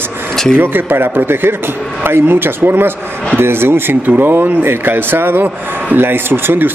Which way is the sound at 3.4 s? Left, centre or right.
Right.